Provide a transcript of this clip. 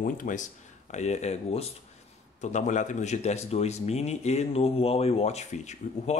Muito, mas aí é gosto. Então dá uma olhada também no GTS 2 Mini e no Huawei Watch Fit. O